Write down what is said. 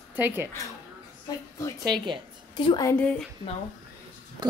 Take it. My foot. Take it. Did you end it? No.